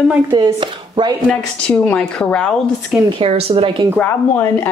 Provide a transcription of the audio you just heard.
Like this right next to my corralled skincare so that I can grab one